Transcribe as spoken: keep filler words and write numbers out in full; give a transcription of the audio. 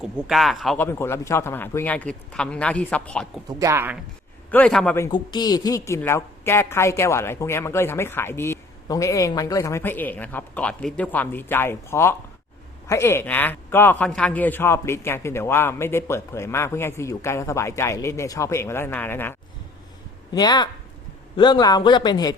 กลุ่มผู้กล้าเขาก็เป็นคนรับผิดชอบทำอาหารพูดง่ายๆคือทำหน้าที่ support กลุ่มทุกอย่าง ก็เลยทำมาเป็นคุกกี้ที่กินแล้วแก้ไข้แก้หวัดอะไรพวกนี้มันก็เลยทำให้ขายดี ตรงนี้เองมันก็เลยทำให้พระเอกนะครับกอดลิศด้วยความดีใจ เพราะ พระเอกนะก็ค่อนข้างที่จะชอบลิศไงเพียงแต่ว่าไม่ได้เปิดเผยมากพูดง่ายๆคืออยู่ใกล้แล้วสบายใจลิศเนี่ยชอบพระเอกมาตั้งนานแล้วนะ เนี้ย เรื่องราวก็จะเป็นเหตุ